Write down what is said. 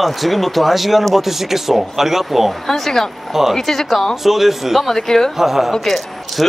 지금부터 1시간을 버틸 수 있겠어. ありがとう。 1시간。 はい。 1時間。そうです。我慢できる？はいはい。オッケー。